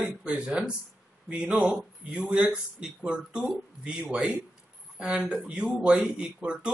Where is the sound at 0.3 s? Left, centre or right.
Centre.